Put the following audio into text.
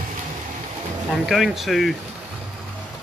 I'm going to